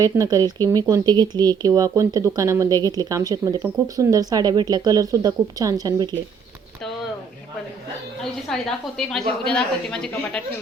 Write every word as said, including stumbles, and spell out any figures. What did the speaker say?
प्रयत्न करेल की मी कोणती घेतली किंवा कोणत्या दुकानामध्ये घेतली कामशेतमध्ये. पण खूप सुंदर साड्या भेटल्या, कलरसुद्धा खूप छान छान भेटले. तर पण आईची साडी दाखवते माझी, उद्या दाखवते, माझ्या कपाटात ठेवली.